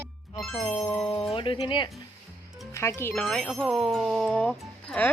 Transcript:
โอ้โห ดูที่เนี่ย คากิน้อย โอ้โห